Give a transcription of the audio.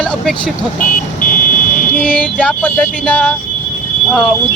अपेक्षित होता की ज्या पद्धतीनं.